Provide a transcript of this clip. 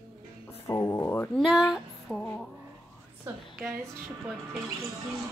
Fortnite. So guys, it's your boy PlayPlayGaming.